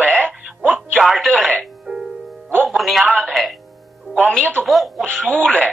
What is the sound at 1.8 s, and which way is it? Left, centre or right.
Music, centre.